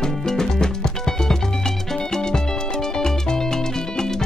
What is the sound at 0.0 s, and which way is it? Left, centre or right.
Music, centre.